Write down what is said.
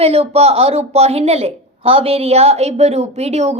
ಲೋಪ ಆರೋಪ ಹಿನ್ನೆಲೆ ಹಾವೇರಿಯ ಇಬ್ಬರು ಪಿಡಿಒ.